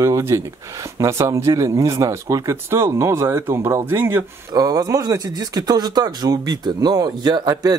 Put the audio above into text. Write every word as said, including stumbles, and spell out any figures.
Денег. На самом деле, не знаю, сколько это стоило, но за это он брал деньги. Возможно, эти диски тоже так же убиты, но я опять